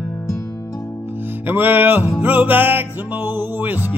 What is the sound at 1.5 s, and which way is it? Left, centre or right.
Music, right.